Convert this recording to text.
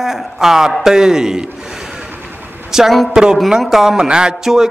អត់ទេ។ ចឹងព្រំហ្នឹងក៏មិនអាចជួយ។